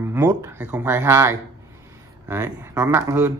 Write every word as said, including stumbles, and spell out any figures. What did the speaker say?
mốt, hai không hai hai. Đấy, nó nặng hơn.